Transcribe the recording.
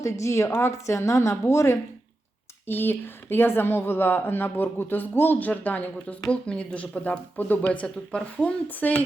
Діє акція на набори. І я замовила набор Guttos Gold, Giordani Guttos Gold. Мені дуже подобається тут парфум цей.